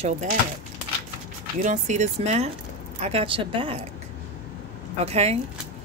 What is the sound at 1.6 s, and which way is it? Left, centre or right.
Speech, right.